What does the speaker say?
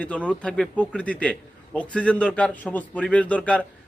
অনুরোধ থাকবে, প্রকৃতিতে অক্সিজেন দরকার, সবুজ পরিবেশ দরকার।